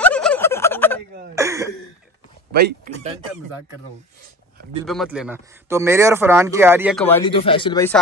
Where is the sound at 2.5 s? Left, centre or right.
Right.